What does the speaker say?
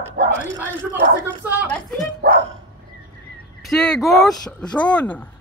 Bah oui, bah, je vais pas rester comme ça. Bah si. Pied gauche, jaune.